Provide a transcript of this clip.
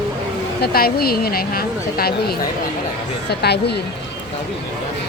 สไตล์ผู้หญิงอยู่ไหนคะ สไตล์ผู้หญิง สไตล์ผู้หญิง เราผู้หญิงอยู่ด้าน